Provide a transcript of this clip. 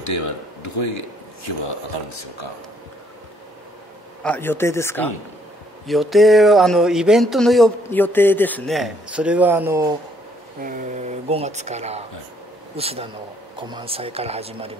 定はどこへ行けばわかるんでしょうか。あ、予定ですか。うん。予定はイベントの予定ですね。それは5月から臼田の小満祭から始まり。